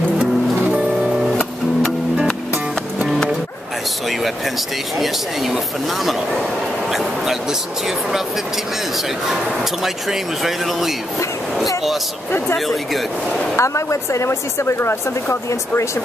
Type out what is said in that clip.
I saw you at Penn Station yesterday, and you were phenomenal. I listened to you for about 15 minutes until my train was ready to leave. It was awesome. Fantastic. Really good. On my website, NYC Subway Girl, I have something called the Inspiration.